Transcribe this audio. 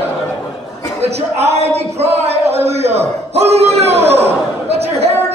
Let your eye decry, hallelujah. Hallelujah. Let your hair